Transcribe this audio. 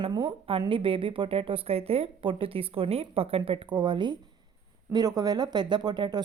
మనము అన్ని బేబీ పొటాటోస్కి అయితే పొట్టు తీసుకొని పక్కన పెట్టుకోవాలి. మీరు ఒకవేళ పెద్ద పొటాటోస్